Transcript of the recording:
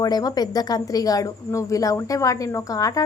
వాడేమో పెద్ద కంత్రిగాడు. నువ్విలా ఉంటే వాడు నిన్ను ఒక ఆట.